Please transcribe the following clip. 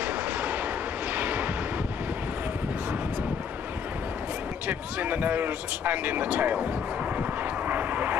Tips in the nose and in the tail.